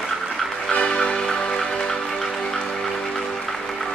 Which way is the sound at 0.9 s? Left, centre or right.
Centre.